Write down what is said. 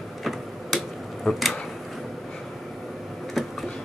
Hop.